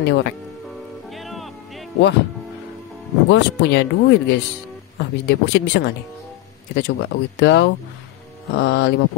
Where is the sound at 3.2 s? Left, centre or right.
Left.